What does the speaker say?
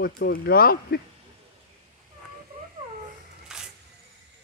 Fotografi.